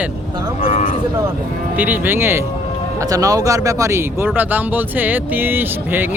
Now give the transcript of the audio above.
30 ভেঙে। আচ্ছা, নওগাঁর ব্যাপারী গরুটার দাম বলছে 30 ভেঙে।